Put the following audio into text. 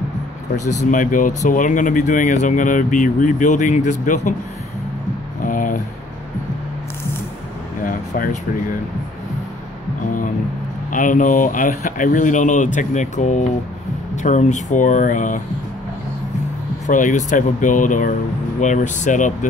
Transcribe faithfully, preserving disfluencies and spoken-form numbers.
Of course, this is my build. So what I'm gonna be doing is I'm gonna be rebuilding this build. Uh, yeah, fire's pretty good. Um, I don't know. I, I really don't know the technical terms for, uh, for like this type of build or whatever setup this.